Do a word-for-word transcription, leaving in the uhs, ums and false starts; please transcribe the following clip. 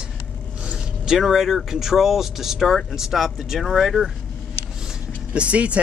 Generator controls to start and stop the generator. The seats